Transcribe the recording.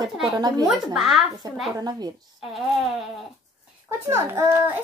É pro coronavírus, muito né? Esse é pro bafo, né? coronavírus. É. Continuando,